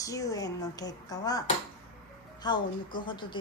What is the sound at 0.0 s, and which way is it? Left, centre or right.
A woman's voice, centre.